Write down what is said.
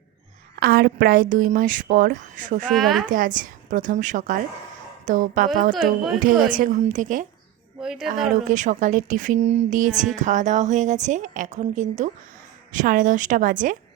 আর প্রায় 2 মাস পর শ্বশুরবাড়িতে আজ প্রথম সকাল। তো পাপাও তো উঠে গেছে ঘুম থেকে, আর ওকে সকালে টিফিন দিয়েছি, খাওয়া দাওয়া হয়ে গেছে। এখন কিন্তু 10:30 বাজে।